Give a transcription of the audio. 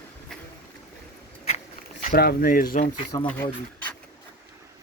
Sprawny, jeżdżący samochodzik.